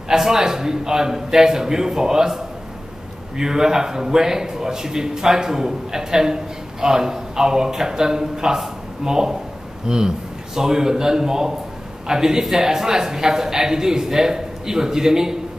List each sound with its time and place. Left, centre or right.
0.1 s a man's voice: centre